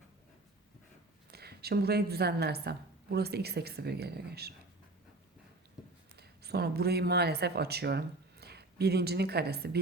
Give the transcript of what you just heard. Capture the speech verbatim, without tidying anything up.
Şimdi burayı düzenlersem burası x eksi bir geliyor gençler. Sonra burayı maalesef açıyorum. Birincinin karesi.